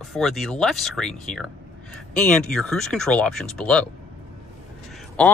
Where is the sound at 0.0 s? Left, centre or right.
Centre.